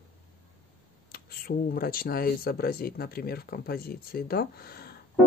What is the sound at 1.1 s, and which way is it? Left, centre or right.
Speech, left.